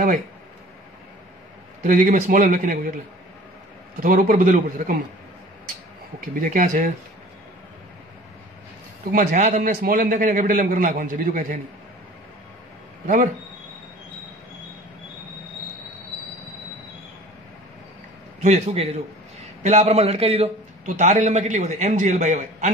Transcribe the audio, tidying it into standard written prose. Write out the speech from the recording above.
ભાઈ, દરેક જગ્યાએ મેં સ્મોલ એમ લખી નાખ્યું છે, એટલે તમારે ઉપર બદલવું પડશે રકમમાં. ઓકે, બીજા ક્યાં છે? ટૂંકમાં જ્યાં તમને સ્મોલ એમ દેખાય ને કેપિટલ એમ કરી નાખવાનું છે, બીજું કાંઈ છે નહીં, બરાબર? જોઈએ શું કહે છે. જો પેલા આ પ્રમાણે લટકાવી દીધો તો તારની લંબાઈ કેટલી વધે? MG L by Y.